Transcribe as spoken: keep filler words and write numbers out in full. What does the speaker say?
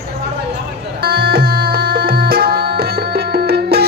(no speech)